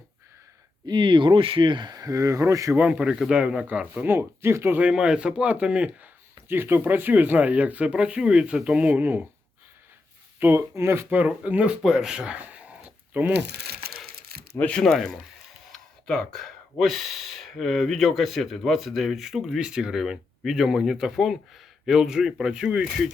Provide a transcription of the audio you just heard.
І гроші вам перекидаю на карту. Ну, ті, хто займається платами, ті, хто працює, знає, як це працюється, тому, ну, то не вперше. Тому починаємо. Так, ось відеокасети 29 штук, 200 гривень. Відеомагнітофон LG працюючий.